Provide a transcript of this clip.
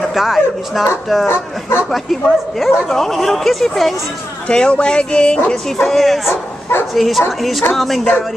Of guy. He's not, he wants, there you go, little kissy face. Tail wagging, kissy face. See, he's calming down.